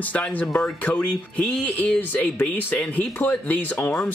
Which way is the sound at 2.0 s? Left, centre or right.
Left.